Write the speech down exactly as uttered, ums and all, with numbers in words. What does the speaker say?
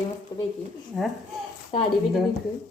मस्तपैकी. हा? साडी बिडी नेसून.